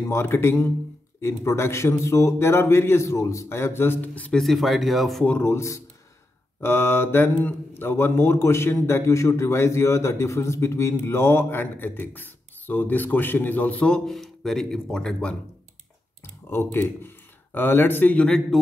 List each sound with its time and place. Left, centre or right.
0.1 s a man's voice: left; by 4.4 s centre
4.4 s speech: centre
5.4 s a man's voice: left; by 15.3 s centre
16.4 s speech: left
18.2 s speech: centre